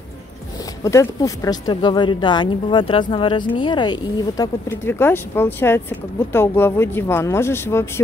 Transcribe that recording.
Вот этот пуф, про что я говорю, да, они бывают разного размера, и вот так вот придвигаешь, и получается как будто угловой диван. Можешь вообще